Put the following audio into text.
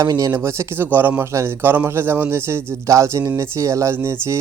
আমি নিয়ে নেবো হচ্ছে কিছু গরম মশলা নিয়েছি। গরম মশলা যেমন নিয়েছি দালচিনি নিয়েছি, এলাচ নিয়েছি।